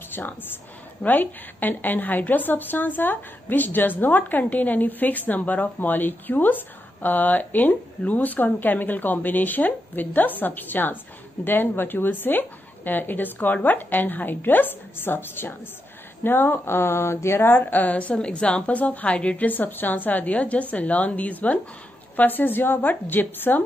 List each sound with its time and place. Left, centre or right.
0.1 s a woman's voice: left